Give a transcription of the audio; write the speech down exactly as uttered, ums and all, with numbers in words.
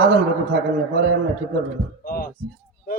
আজান মতো থাকেন না, পরে আপনি ঠিক করবেন।